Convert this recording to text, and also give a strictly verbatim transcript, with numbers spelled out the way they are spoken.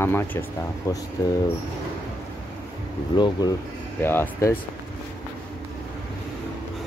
Cam acesta a fost vlogul pe astăzi.